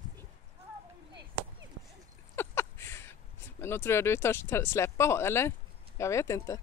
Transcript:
Men då tror jag du törs släppa honom, eller? Jag vet inte.